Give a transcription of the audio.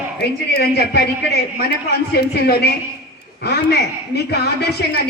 Engineer అని చెప్పారు. ఇక్కడే మన కాన్స్టిట్యున్సీలోనే ఆమె మీకు ఆదర్శంగా.